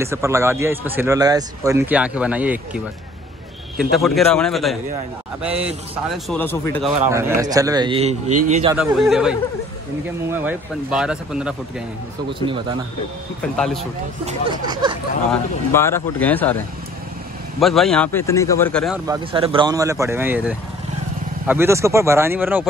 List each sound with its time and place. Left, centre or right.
0.0 s speech: centre
3.9 s speech: centre
6.0 s a man's voice: centre
8.7 s speech: centre
14.2 s speech: centre
15.7 s speech: centre
19.0 s speech: centre